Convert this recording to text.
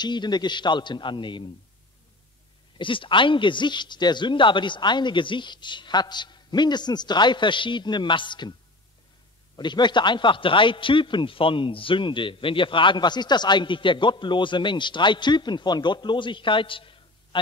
Verschiedene Gestalten annehmen. Es ist ein Gesicht der Sünde, aber dieses eine Gesicht hat mindestens drei verschiedene Masken. Und ich möchte einfach drei Typen von Sünde, wenn wir fragen, was ist das eigentlich, der gottlose Mensch? Drei Typen von Gottlosigkeit.